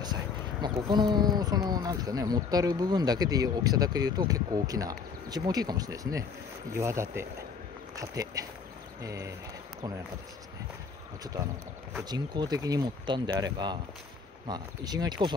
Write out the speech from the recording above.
さい。まあ、ここの、なんですかね、持ってある部分だけで、大きさだけで言うと結構大きな、一番大きいかもしれないですね。岩立、縦、このような形ですね。ちょっと人工的に持ったんであれば、まあ、石垣こそ。